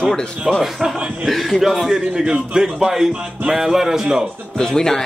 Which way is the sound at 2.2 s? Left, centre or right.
Centre.